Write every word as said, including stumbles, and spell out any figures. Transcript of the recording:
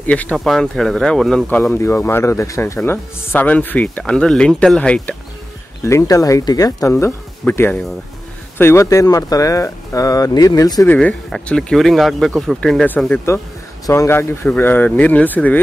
ಎಷ್ಟಪ್ಪ ಅಂತ ಹೇಳಿದ್ರೆ ಒಂದೊಂದು ಕಾಲಮ್ದು ಇವಾಗ ಮಾಡಿರೋದು extension seven feet, ಅಂದರೆ lintel height, lintel ಹೈಟಿಗೆ ತಂದು ಬಿಟ್ಟಿದ್ದಾರೆ ಇವಾಗ. ಸೊ ಇವತ್ತೇನು ಮಾಡ್ತಾರೆ, ನೀರು ನಿಲ್ಸಿದ್ದೀವಿ. ಆ್ಯಕ್ಚುಲಿ ಕ್ಯೂರಿಂಗ್ ಆಗಬೇಕು ಫಿಫ್ಟೀನ್ ಡೇಸ್ ಅಂತಿತ್ತು. ಸೊ ಹಂಗಾಗಿ ಫಿಫ್ ನೀರು ನಿಲ್ಸಿದ್ದೀವಿ.